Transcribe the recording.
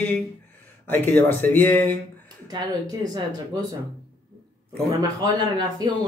Hay que llevarse bien. Claro, es que esa es otra cosa. Porque a lo mejor la relación.